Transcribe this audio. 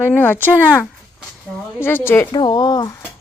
Nws tseg na, ze tsev dhau.